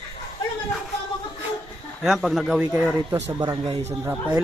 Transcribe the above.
Ayan, pag nagawi kayo rito sa Barangay San Rafael,